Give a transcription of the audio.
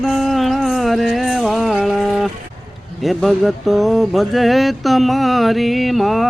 દાણા રે વાળા, હે ભગતો ભજે તમારી મા.